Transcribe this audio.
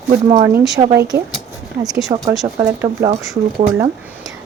Good morning সবাইকে। আজকে সকাল সকাল একটা ব্লগ শুরু করলাম।